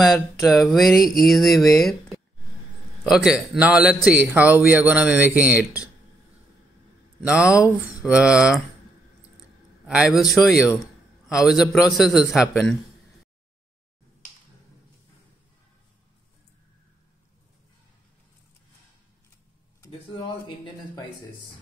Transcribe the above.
At a very easy way. Okay, now let's see how we are gonna be making it. Now I will show you how is the process has happened. This is all Indian spices.